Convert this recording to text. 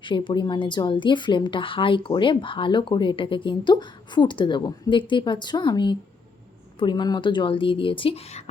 সেই পরিমাণে জল দিয়ে ফ্লেমটা হাই করে ভালো করে এটাকে কিন্তু ফুটতে দেবো। দেখতেই পাচ্ছ আমি পরিমাণ মতো জল দিয়ে দিয়েছি।